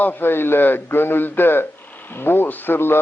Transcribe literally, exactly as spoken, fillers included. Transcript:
Eyle gönülde bu sırları.